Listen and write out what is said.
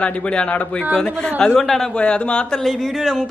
അടിപൊളിയാണ്, അവിടെ പോയിക്കോന്ന്. അതുകൊണ്ടാണ് പോയത്. അത് മാത്രമല്ല, ഈ വീഡിയോയുടെ.